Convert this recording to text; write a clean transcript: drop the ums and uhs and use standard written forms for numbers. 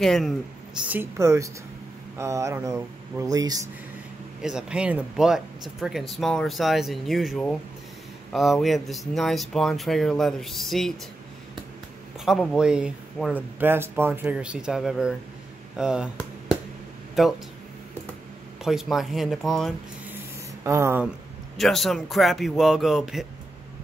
And seat post, I don't know, release is a pain in the butt. It's a freaking smaller size than usual. We have this nice Bontrager leather seat. Probably one of the best Bontrager seats I've ever felt, placed my hand upon. Just some crappy Wellgo.